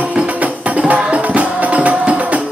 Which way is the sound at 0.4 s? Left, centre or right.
Right.